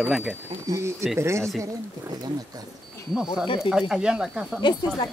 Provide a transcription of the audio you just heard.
Blanca. Sí, pero es diferente que allá en la casa. No sale, allá en la casa no sale.